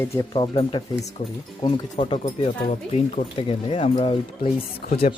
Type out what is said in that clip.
যে প্রবলেমটা ফেস করি, কোনো কিছু ফটোকপি অথবা প্রিন্ট করতে গেলে আমরা ওই প্লেস খুঁজে।